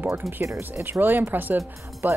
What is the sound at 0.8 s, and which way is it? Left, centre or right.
Speech, right.